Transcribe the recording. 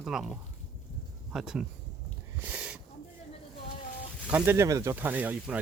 나무. 하여튼 관절염에도 좋다네요. 이쁜.